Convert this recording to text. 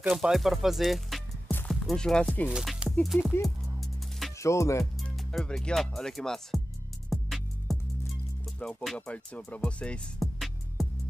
Acampar e para fazer um churrasquinho. Show, né? Árvore aqui, ó. Olha que massa. Vou mostrar um pouco a parte de cima pra vocês.